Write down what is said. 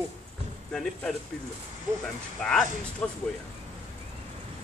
Nein, nicht bei der Billa. Wo? Beim Spar in Straßwalchen.